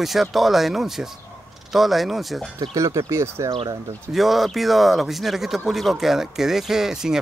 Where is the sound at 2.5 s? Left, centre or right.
Right.